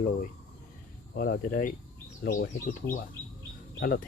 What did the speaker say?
โรย เพราะเราจะได้โรยให้ทั่วๆ ถ้าเรา